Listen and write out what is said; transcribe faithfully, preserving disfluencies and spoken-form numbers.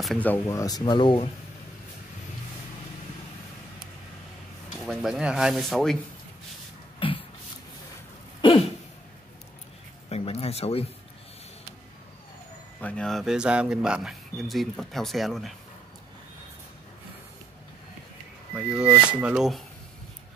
Phanh dầu của Shimano. Bộ vành bánh là hai mươi sáu inch. Vành bánh hai mươi sáu inch. Và nhà vê ra nguyên bản này, nguyên zin có theo xe luôn này. Máy ưa Shimano.